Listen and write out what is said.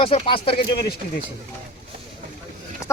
মাসের 5 তারিখে জমি রেজিস্ট্রি দিয়েছি।